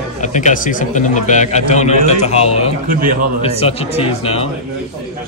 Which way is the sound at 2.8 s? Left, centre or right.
Right.